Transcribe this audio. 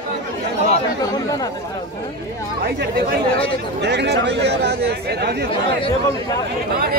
देखना भैया राजेश।